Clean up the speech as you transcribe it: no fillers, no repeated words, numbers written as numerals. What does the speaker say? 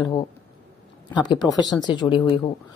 हो, आपके प्रोफेशन से जुड़ी हुई हो।